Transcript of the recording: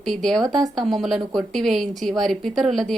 దేవతా స్తంభములను కొట్టివేయించి వారి పితరుల.